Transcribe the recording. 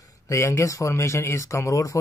The youngest formation is Kamrot